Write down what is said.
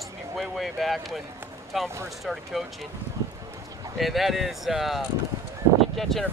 Way, way back when Tom first started coaching, and that is you catch.